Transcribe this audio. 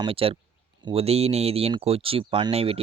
அமைச்சர் உதயநிதியின் கொச்சி பண்ணை வீட்டில்.